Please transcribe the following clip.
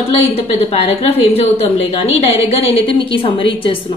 అట్లా ఇంత పెద్ద పారాగ్రాఫ్ ఏం చదువుతాంలే కానీ డైరెక్ట్ గా నేనైతే మీకు ఈ సమ్మరీ ఇచ్చేస్తున్నా.